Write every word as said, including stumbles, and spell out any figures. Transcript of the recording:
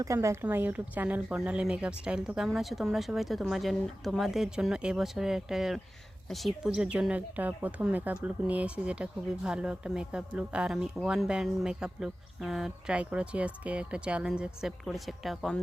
Welcome back to my YouTube channel Barnali Makeup Style. তো কেমন আছো তোমরা সবাই? তো তোমার জন্য তোমাদের জন্য এবছরের একটা শিব পুজোর জন্য একটা প্রথম মেকআপ লুক নিয়ে এসেছি, যেটা খুবই ভালো একটা মেকআপ লুক। আর আমি one band makeup look try করেছি আজকে, একটা চ্যালেঞ্জ অ্যাকসেপ্ট করেছি একটা কম।